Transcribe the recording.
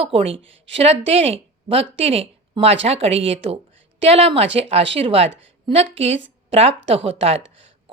कोणी श्रद्धेने, भक्तीने माझ्याकडे येतो, त्याला माझे आशीर्वाद नक्कीच प्राप्त होतात.